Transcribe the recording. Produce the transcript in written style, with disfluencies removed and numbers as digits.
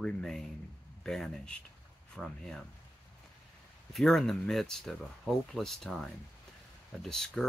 Remain banished from Him. If you're in the midst of a hopeless time, a discouraged